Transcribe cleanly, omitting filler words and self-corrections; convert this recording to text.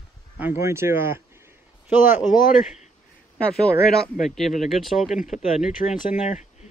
I'm going to fill that with water. Not fill it right up, but give it a good soaking. Put the nutrients in there.